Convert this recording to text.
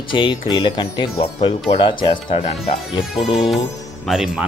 చేయు క్రియల కంటే గొప్పవి కూడా చేస్తాడంట. ఎప్పుడు మరి?